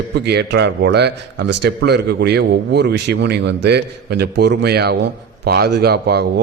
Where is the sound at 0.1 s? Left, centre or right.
Right.